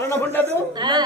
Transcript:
ఉండదు.